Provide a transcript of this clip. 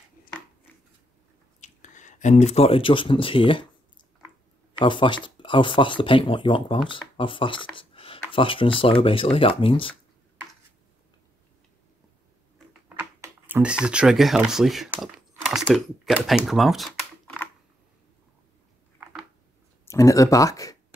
And they've got adjustments here. How fast the paint what you want to come out. How fast, faster and slower basically, that means. And this is a trigger, obviously. That's to get the paint come out. And at the back,